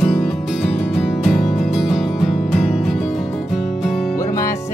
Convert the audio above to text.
What am I